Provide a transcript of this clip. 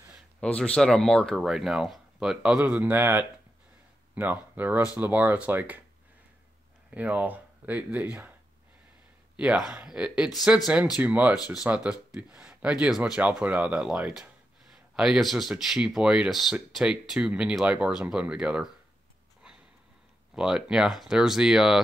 Those are set on marker right now. But other than that, no. The rest of the bar, it's like, you know, yeah, it sits in too much. It's not the, I get as much output out of that light. I think it's just a cheap way to take two mini light bars and put them together. But yeah, there's the